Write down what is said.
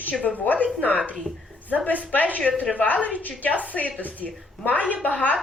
Що виводить натрій, забезпечує тривале відчуття ситості, має багато.